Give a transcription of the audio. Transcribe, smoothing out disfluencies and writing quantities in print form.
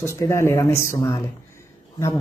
Ospedale era messo male. Una